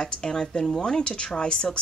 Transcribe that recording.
And I've been wanting to try Silk